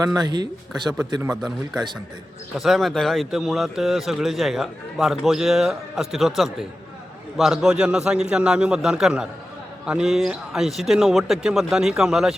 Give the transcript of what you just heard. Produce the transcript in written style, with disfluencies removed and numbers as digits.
दोघांनाही कशा पद्धतीने मतदान होईल, काय सांगता येईल? कसं आहे माहिती आहे का, इथं मुळात सगळे जे आहे का भारतभाऊच्या अस्तित्वात चालते. भारतभाऊ ज्यांना सांगेल त्यांना आम्ही मतदान करणार आणि 80 ते 90% मतदान ही कमळाला.